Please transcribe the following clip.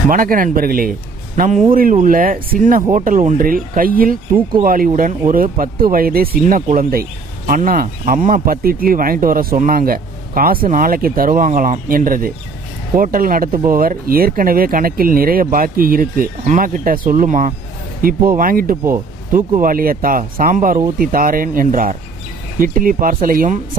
வணக்க நண்பர்களே, நம் ஊரில் உள்ள சின்ன ஹோட்டல் ஒன்றில் கையில் தூக்குவாளியுடன் ஒரு 10 வயது சின்ன குழந்தை, அண்ணா அம்மா 10 இட்லி வாங்கிட்டு வர சொன்னாங்க, காசு நாளைக்கு தருவாங்களாம் என்றது. ஹோட்டல் நடத்துபவர், ஏற்கனவே கணக்கில் நிறைய பாக்கி இருக்கு, அம்மா கிட்ட சொல்லுமா, இப்போ வாங்கிட்டு போ, தூக்குவாளியை தா, சாம்பார் ஊற்றி தாரேன் என்றார். இட்லி பார்சலையும்.